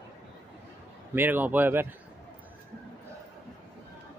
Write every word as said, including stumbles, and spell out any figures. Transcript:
Mire cómo puede ver.